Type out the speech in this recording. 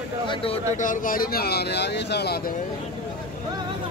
Door to door गाड़ी नहीं आ रहा यार, ये साड़ा दे।